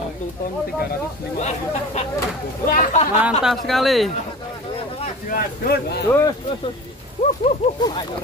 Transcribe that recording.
1 ton 350. Mantap sekali. Terus.